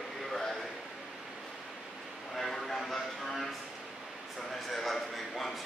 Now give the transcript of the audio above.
O'Reilly. When I work on left turns, sometimes I like to make 1,